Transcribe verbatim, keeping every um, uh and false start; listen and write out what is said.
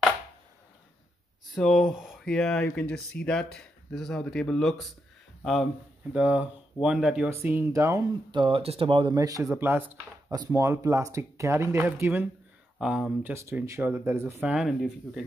So yeah, you can just see that this is how the table looks. Um, the one that you're seeing down, the just above the mesh is a plastic, a small plastic cladding they have given, um, just to ensure that there is a fan, and if you can